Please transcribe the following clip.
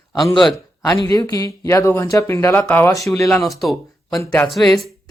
अंगद आणि देवकी या दोघांच्या पिंडाला कावळा शिवलेला नसतो, पण त्याच वेळेस.